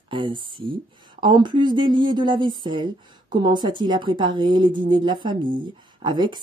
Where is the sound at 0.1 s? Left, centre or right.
Centre.